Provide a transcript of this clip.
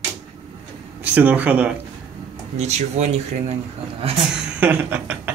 Все, нам хана. Ничего, ни хрена не хана.